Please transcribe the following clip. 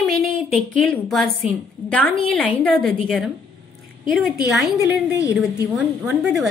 மெனே தெக்கேல் உபார்சின். தானியேல் 5வது அதிகாரம் 25-29.